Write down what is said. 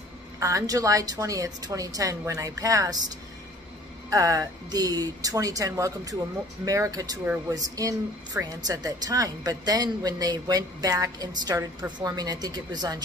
On July 20th, 2010, when I passed, the 2010 Welcome to America tour was in France at that time. But then when they went back and started performing, I think it was on